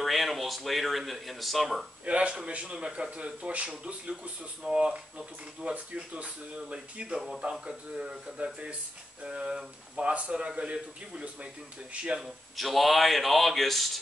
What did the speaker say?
Animals later in the summer. Ir aišku, mes žinome, kad tuos šiaudus likusius nuo tų grūdų atskirtus laikydavo tam, kad kada ateis vasara, galėtų gyvulius maitinti šienu. July and August.